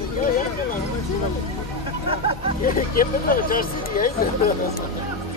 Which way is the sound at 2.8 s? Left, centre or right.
Left.